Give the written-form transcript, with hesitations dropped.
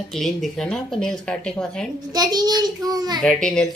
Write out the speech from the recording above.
Clean दिख रहा है ना आपका नेल्स काटने के बाद hand? Dirty nail. Dirty nail.